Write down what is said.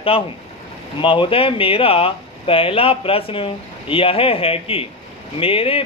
हूँ। महोदय, मेरा पहला प्रश्न यह है कि मेरे।